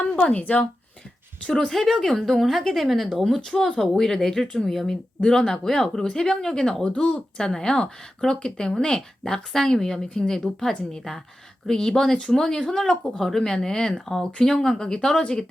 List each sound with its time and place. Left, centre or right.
0.3 s speech: left
1.5 s speech: centre
1.7 s speech: centre
6.8 s speech: left